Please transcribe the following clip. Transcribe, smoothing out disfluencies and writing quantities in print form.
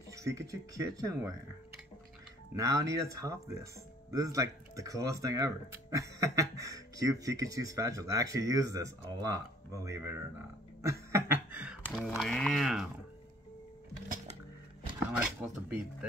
Pikachu kitchenware. Now I need to top this. This is like the coolest thing ever. Cute Pikachu spatula. I actually use this a lot, believe it or not. Wow. How am I supposed to beat this?